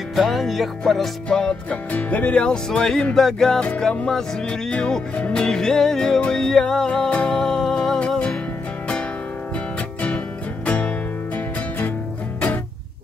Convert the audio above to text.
Скитаньях по распадкам, доверял своим догадкам, а зверью не верил я.